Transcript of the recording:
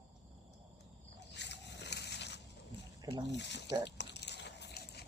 กำลังแตก